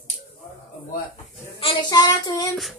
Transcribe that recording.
Of what? And a shout out to him.